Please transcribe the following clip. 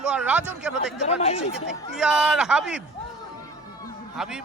আর রাজনকে আমরা দেখতে পাচ্ছি। সেক্ষেত্রে ক্লিয়ার হাবিব। হাবিব।